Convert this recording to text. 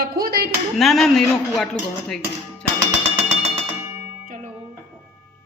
લખવું દહીં થોડું? ના ના, નહીં નોખવું, આટલું ઘણું થઈ ગયું, ચાલો. ચલો.